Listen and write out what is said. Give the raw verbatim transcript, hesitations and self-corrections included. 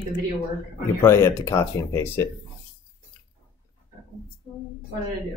The video work on here. You probably have to copy and paste it. What did I do?